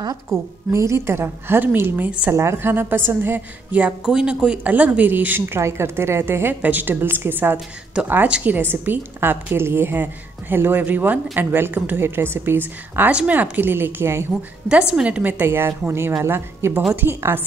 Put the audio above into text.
आपको मेरी तरह हर मील में सलाद खाना पसंद है या आप कोई ना कोई अलग वेरिएशन ट्राई करते रहते हैं वेजिटेबल्स के साथ, तो आज की रेसिपी आपके लिए है। Hello everyone and welcome to Hit Recipes. आज मैं आपके लिए लेके आई हूँ 10 मिनट में तैयार होने वाला ये बहुत ही आसान।